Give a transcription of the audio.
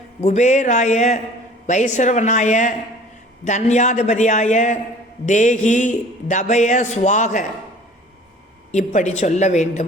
குபேராய வைஸ்ரவனாய தன்யாதிபதியாய தேகி தபய ஸ்வாக இப்படி சொல்ல வேண்டும்.